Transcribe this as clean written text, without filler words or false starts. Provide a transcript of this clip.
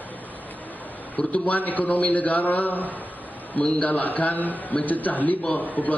Pertumbuhan ekonomi negara menggalakkan mencecah 5.